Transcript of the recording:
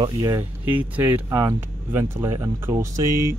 Got your heated and ventilate and cool seat.